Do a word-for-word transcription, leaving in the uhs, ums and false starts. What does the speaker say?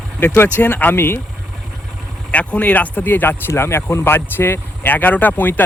দেখতে পাচ্ছেন আমি এখন এই রাস্তা দিয়ে যাচ্ছিলাম, এখন বাজছে এগারোটা পঁয়তাল্লিশ।